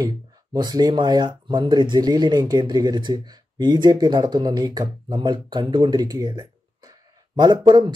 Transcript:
മുസ്ലിമായ മന്ത്രി ജലീലിനെയും കേന്ദ്രീകരിച്ച് BJP നടത്തുന്ന നീക്കം നമ്മൾ കണ്ടുകൊണ്ടിരിക്കുകയല്ലേ. മലപ്പുറം.